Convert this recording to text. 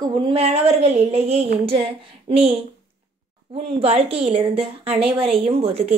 உண்மையானவர்கள் இல்லையே என்று நீ உன் வாழ்க்கையிலிருந்து அனைவரையும் ஒதுக்கு.